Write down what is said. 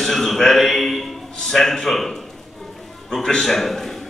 This is very central to Christianity.